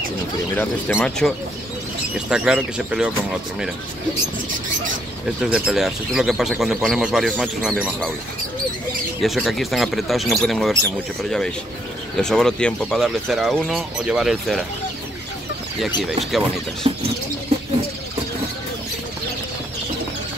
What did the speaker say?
Tiene un frío. Mirad este macho, que está claro que se peleó con otro, mira. Esto es de pelearse. Esto es lo que pasa cuando ponemos varios machos en la misma jaula. Y eso que aquí están apretados y no pueden moverse mucho, pero ya veis. Les sobró tiempo para darle cera a uno o llevar el cera. Y aquí veis, qué bonitas.